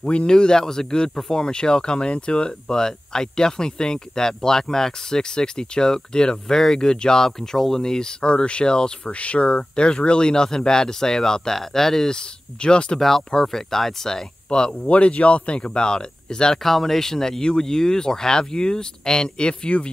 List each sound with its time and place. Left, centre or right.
0.0 s speech: left; by 12.2 s centre
12.6 s speech: left
13.0 s speech: centre
14.5 s speech: left
16.6 s speech: centre; by 19.9 s left